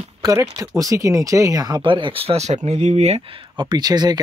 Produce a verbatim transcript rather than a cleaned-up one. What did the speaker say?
Correct उसी के नीचे यहाँ पर एक्स्ट्रा स्टेपनी दी हुई है और पीछे से एक।